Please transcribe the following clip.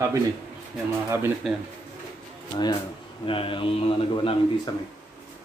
Cabinet. Yan, mga cabinet na yan. Ayan. Ayan, yung mga nagawa namin kisame.